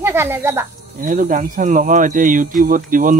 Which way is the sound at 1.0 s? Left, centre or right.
Right.